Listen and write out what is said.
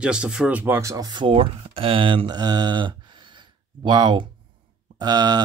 Just the first box of 4, and wow.